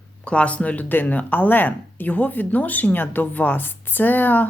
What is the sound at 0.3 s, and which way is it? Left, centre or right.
Speech, left.